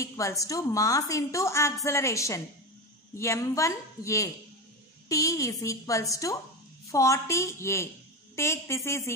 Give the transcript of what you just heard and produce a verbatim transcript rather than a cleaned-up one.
Equals to mass into acceleration. M one A. T is equals to forty A. Take this is.